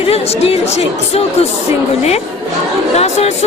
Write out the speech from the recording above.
Sulcus cinguli. Daha sonra.